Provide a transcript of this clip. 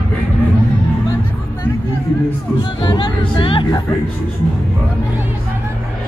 Y dejen estos pobres e indefensos mortales.